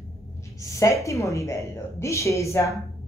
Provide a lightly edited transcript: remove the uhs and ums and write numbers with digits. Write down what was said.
Settimo livello, discesa.